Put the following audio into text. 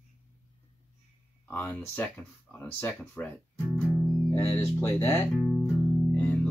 On the second fret. And I just play that, and the